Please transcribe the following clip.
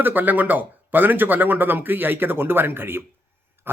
കൊല്ലം കൊണ്ടോ 15 കൊല്ലം കൊണ്ടോ നമുക്ക് ഈ ഐക്യത കൊണ്ടുവരാൻ കഴിയും.